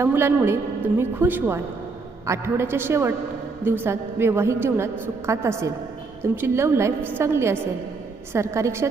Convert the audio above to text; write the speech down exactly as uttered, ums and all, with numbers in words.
मुलांमुळे तुम्ही खुश व्हाल. आठवड्याच्या शेवट दिवसात वैवाहिक जीवनात सुखात असेल. तुमची लव्ह लाईफ चांगली असेल. सरकारी क्षेत्रात.